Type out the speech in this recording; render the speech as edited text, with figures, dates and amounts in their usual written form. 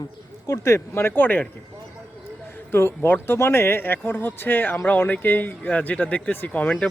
করতে মানে করে আর কি। তো বর্তমানে এখন হচ্ছে আমরা অনেকেই যেটা দেখতেছি কমেন্টে।